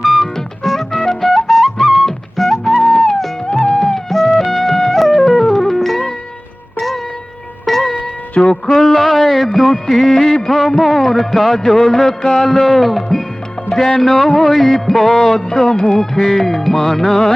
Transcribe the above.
চোখ লয় দুটি ভ্রমর কাজল কালো, যেন ওই পদ্ম মুখে মানায়।